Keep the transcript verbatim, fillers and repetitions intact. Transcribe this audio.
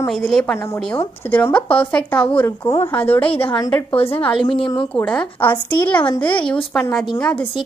நம்ம இதிலே பண்ண முடியும். இது ரொம்ப பர்ஃபெக்டாகவும் இருக்கும். அதோட இது ஹண்ட்ரட் பர்சன்ட் அலுமினியமும் கூட. ஸ்டீலில் வந்து யூஸ் பண்ணாதீங்க, அது சீக்கிரம்.